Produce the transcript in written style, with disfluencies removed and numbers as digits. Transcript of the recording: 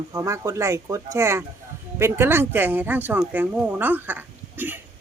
เข้ามากดไลค์กดแชร์เป็นกำลังใจให้ทางช่องแตงโมเนาะค่ะ